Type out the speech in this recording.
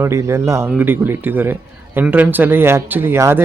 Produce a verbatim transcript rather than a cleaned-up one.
ನೋಡಿ, ಇಲ್ಲೆಲ್ಲ ಅಂಗಡಿಗಳು ಇಟ್ಟಿದ್ದಾರೆ ಎಂಟ್ರೆನ್ಸ್ ಅಲ್ಲಿ. ಆಕ್ಚುಲಿ ಯಾವುದೇ.